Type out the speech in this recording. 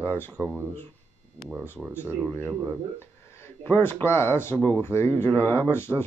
House of Commons. That's what it said on the envelope. First class, of all things, you know, how much does